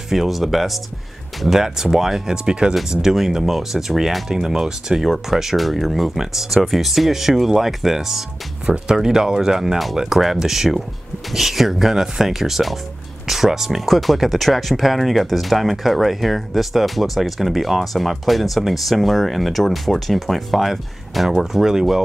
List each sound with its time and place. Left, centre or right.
0.1 s speech: centre
8.6 s speech: right